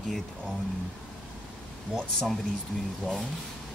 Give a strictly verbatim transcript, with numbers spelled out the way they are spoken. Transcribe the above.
On what somebody's doing wrong.